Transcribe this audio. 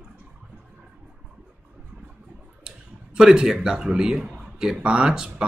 ફરીથી એક દાખલો લઈએ કે 5.